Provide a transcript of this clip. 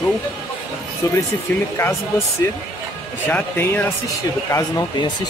Sobre esse filme, caso você já tenha assistido. Caso não tenha assistido.